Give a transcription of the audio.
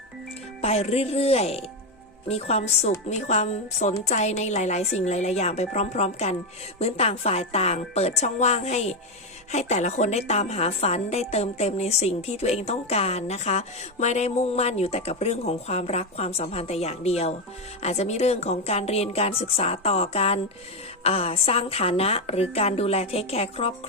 ไปเรื่อยๆ มีความสุข มีความสนใจในหลาย ๆ สิ่งหลาย ๆ อย่างไปพร้อม ๆ กัน เหมือนต่างฝ่ายต่างเปิดช่องว่างให้แต่ละคนได้ตามหาฝันได้เติมเต็มในสิ่งที่ตัวเองต้องการนะคะไม่ได้มุ่งมั่นอยู่แต่กับเรื่องของความรักความสัมพันธ์แต่อย่างเดียว อาจจะมีเรื่องของการเรียนการศึกษาต่อการสร้างฐานะหรือการดูแล take care ครอบค